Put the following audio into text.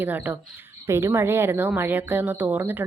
കേട്ടോ. പെരുമഴയായിരുന്നു. മഴയൊക്കെ ഒന്ന് തോർന്നിട്ടുണ്ട്.